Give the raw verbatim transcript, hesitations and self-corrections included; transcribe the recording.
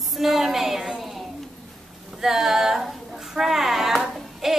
Snowman. The crab.